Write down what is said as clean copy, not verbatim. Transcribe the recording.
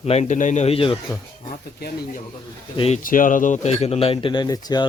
99-এ হয়ে যাবে তো। এই চেয়ার দেবো তো এখানে 99-এর চেয়ার।